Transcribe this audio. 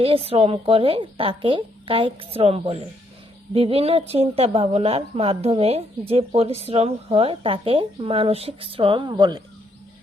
যে শ্রম করে তাকে কায়িক শ্রম বলে। বিভিন্ন চিন্তা ভাবনার মাধ্যমে যে পরিশ্রম হয় তাকে মানসিক শ্রম বলে।